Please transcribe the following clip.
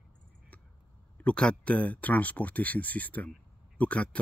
Look at the transportation system. Look at the